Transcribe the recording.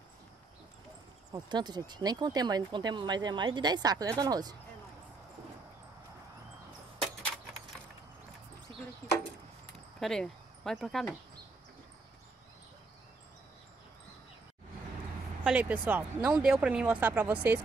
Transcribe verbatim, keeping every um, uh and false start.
Olha o tanto, gente. Nem contei mais, não contei mais, é mais de dez sacos, né, dona Rose? É mais. Segura aqui. Pera aí, vai pra cá, né? Olha aí, pessoal, não deu pra mim mostrar pra vocês.